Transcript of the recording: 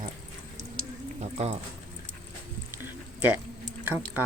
แล้วก็ แกะข้างกลาง